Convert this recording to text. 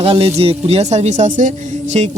যে courier service আছে সেই।